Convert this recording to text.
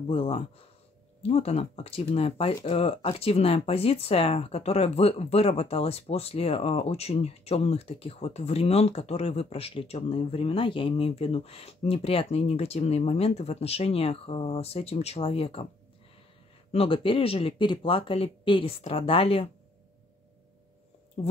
Было. Ну, вот она, активная позиция, которая выработалась после очень темных таких вот времен, которые вы прошли. Темные времена, я имею в виду неприятные негативные моменты в отношениях с этим человеком. Много пережили, переплакали, перестрадали.